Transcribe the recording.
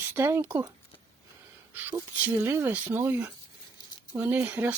Чистенько, щоб цвіли весною. Вони.